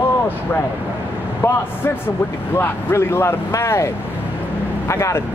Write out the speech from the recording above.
Horse rag. Bart Simpson with the Glock, really love the mag. I got a